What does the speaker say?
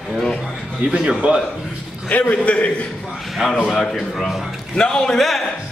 You know, even your butt. Everything. I don't know where that came from. Not only that,